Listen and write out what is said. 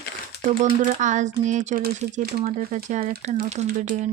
তো বন্ধুরা, আজ নিয়ে চলে এসেছি তোমাদের কাছে আর একটা নতুন ভিডিও।